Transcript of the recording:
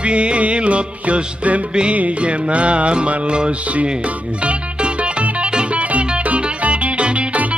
Φίλο ποιος δεν πήγε να μαλώσει.